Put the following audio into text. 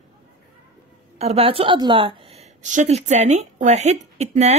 أربعة أضلاع. الشكل الثاني 1 2.